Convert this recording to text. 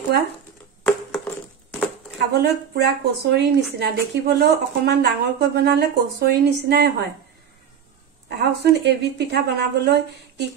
খাবলৈ পুৰা কচৰিৰ নিচিনা, দেখিবলৈও অকণমান ডাঙৰকৈ বনালে কচৰিৰ নিচিনাই হয়। আহকচোন, এইবিধ পিঠা বনাবলৈ কি।